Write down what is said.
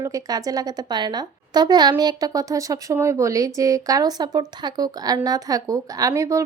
কাজে লাগাতে পারে না। তবে আমি একটা কথা সবসময় বলি যে কারো সাপোর্ট থাকুক আর না থাকুক, আমি বলব।